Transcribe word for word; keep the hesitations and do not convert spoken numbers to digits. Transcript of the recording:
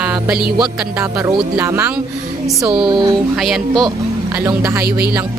Baliwag, Candaba Road lamang. So ayan po, along the highway lang po.